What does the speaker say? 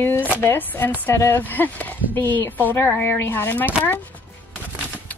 Use this instead of the folder I already had in my car.